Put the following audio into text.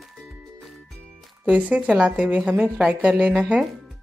तो इसे चलाते हुए हमें फ्राई कर लेना है।